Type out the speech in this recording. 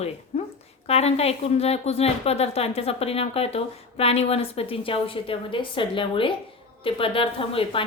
हं? कारण काय? कुजणारे पदार्थ आणि त्याचा परिणाम काय होतो? प्राणी वनस्पतींच्या अवशेष त्यामध्ये सडल्यामुळे, ते पदार्थामुळे पाणी.